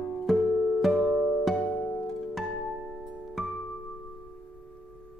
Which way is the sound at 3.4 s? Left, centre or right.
Centre.